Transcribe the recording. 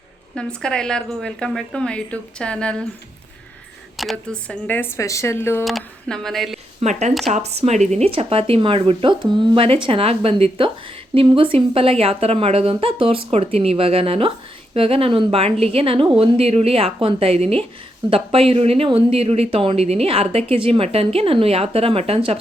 ನಮಸ್ಕಾರ ಎಲ್ಲರಿಗೂ, welcome back to my YouTube channel. ಇವತ್ತು ಸಂಡೇ ಸ್ಪೆಷಲ್ಲು ನಮ್ಮ ಮನೆಯಲ್ಲಿ ಮಟನ್ ಚಾಪ್ಸ್ ಮಾಡಿದ್ದೀನಿ. ಚಪಾತಿ ಮಾಡಿಬಿಟ್ಟು ತುಂಬಾ ಚೆನ್ನಾಗಿ ಬಂದಿತ್ತು. ನಿಮಗೂ ಸಿಂಪಲಾಗಿ ಯಾವ ಥರ ಮಾಡೋದು ಅಂತ ತೋರಿಸ್ಕೊಡ್ತೀನಿ. ಇವಾಗ ನಾನು ಒಂದು ಬಾಣಲಿಗೆ ನಾನು ಒಂದು ಈರುಳ್ಳಿ ಹಾಕ್ಕೊತಾ ಇದ್ದೀನಿ. ದಪ್ಪ ಈರುಳ್ಳಿನೇ ಒಂದು ಈರುಳ್ಳಿ ತೊಗೊಂಡಿದ್ದೀನಿ. ಅರ್ಧ ಕೆಜಿ ಮಟನ್ಗೆ ನಾನು ಯಾವ ಥರ ಮಟನ್ ಚಾಪ್ಸ್.